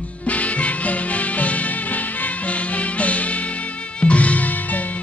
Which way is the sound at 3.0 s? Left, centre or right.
Left.